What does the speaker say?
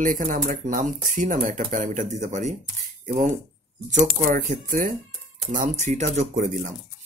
এখানে আমরা একটা নাম 3 নামে একটা প্যারামিটার দিতে পারি এবং যোগ করার ক্ষেত্রে নাম 3টা যোগ করে দিলাম।